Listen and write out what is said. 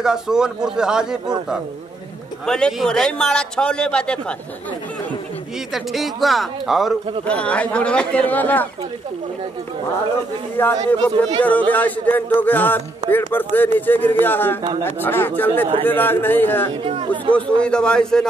सोनपुर से हाजीपुर तक। बोले तोरे मारा छौले बा देखत। ई तो ठीक बा। और मान लो किसी आदमी को फ्रैक्चर हो गया, एक्सीडेंट हो गया, पेड़ पर से नीचे गिर गया है, अभी चलने फिरने लायक नहीं है, उसको सुई दवाई से।